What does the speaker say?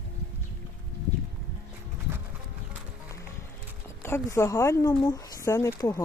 А так в загальному все непогано.